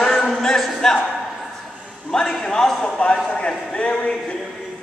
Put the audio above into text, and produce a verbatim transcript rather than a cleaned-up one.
Permission. Now, money can also buy something that's very, very